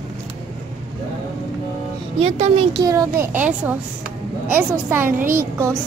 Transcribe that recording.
Yo también quiero de esos. Esos tan ricos.